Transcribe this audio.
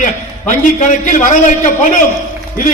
வங்கி கணக்கில் வர வைக்கப்படும். இது.